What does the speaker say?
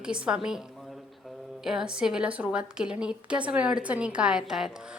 की स्वामी सेवेला सुरुवात केली आणि इतक्या सगळ्या अडचणी काय येत आहेत.